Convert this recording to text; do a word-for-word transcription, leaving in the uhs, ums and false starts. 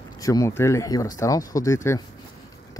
В цьому готелі і в ресторан сходити.